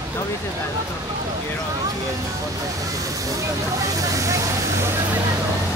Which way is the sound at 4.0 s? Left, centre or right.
Right.